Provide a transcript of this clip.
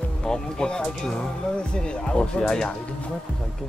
No, pues, Hay que agarrarlo de seriedad, por si hay alguien, güey, pues hay que...